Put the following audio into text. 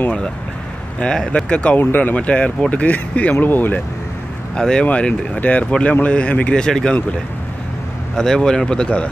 പോണതാ. ഇതൊക്കെ കൗണ്ടറാണ്. മറ്റേ എയർപോർട്ടിക്ക് നമ്മൾ പോകില്ലേ അതേമാതിരി ഉണ്ട്. മറ്റേ എയർപോർട്ടിൽ നമ്മൾ എമിഗ്രേഷൻ അടിക്കാൻ നിൽക്കൂലേ, അതേപോലെയാണ് ഇപ്പോഴത്തെ കഥ.